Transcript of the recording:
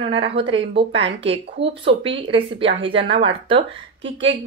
बनवणार आहोत rainbow pancake. खूप सोपी रेसिपी आहे. ज्यांना वाटतं की केक